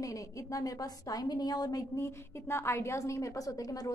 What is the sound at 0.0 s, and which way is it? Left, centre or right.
A woman's voice, left.